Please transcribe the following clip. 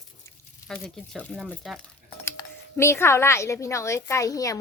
เขาจะกินสมน้ำมันจัก มีข่าวหลายเลยพี่น้องเอ้ยไก่เหี่ย